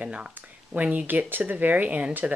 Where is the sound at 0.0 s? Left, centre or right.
Centre.